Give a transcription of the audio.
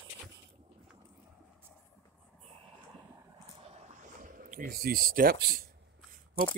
Here's these steps. Hope